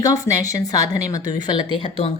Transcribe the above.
Of nation ಸಾಧನೆ ಮತ್ತು ವಿಫಲತೆ 10 ಅಂಕ.